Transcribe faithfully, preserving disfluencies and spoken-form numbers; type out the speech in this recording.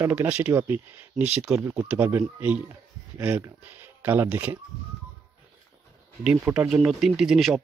কিনা সেটিও আপনি নিশ্চিত করতে পারবেন এই কালার দেখে। ডিম ফোটার জন্য তিনটি জিনিস।